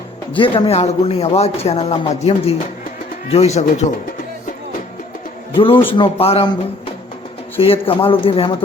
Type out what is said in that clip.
જે તમે હાડગુડની અવાજ ચેનલના માધ્યમથી જોઈ શકો છો. જુલુસનો પ્રારંભ સૈયદ કમાલુદ્દીન રહેમત.